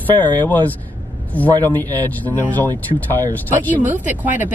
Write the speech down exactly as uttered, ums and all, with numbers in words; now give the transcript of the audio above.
Fair, it was right on the edge, and there was only two tires touching. But you moved it quite a bit.